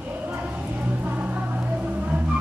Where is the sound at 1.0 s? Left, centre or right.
Centre.